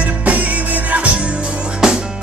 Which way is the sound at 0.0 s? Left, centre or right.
Right.